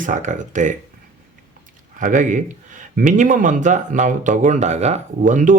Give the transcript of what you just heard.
ಸಾಕಾಗುತ್ತೆ. ಹಾಗಾಗಿ ಮಿನಿಮಮ್ ಅಂತ ನಾವು ತಗೊಂಡಾಗ ಒಂದು.